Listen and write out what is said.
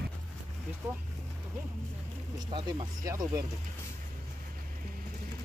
Esto está demasiado verde.